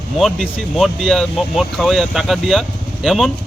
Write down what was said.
মদ দিছি, মদ দিয়া, মদ খাওয়াইয়া টাকা দিয়া এমন।